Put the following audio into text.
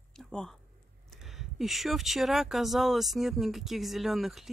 О. Еще вчера, казалось, нет никаких зеленых